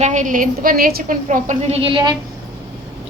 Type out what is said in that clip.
आहे. लेंथ पण याची पण प्रॉपर दिली गेली आहे.